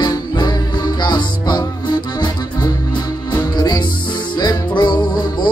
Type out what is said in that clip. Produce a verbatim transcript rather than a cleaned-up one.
Neka spa, kri se.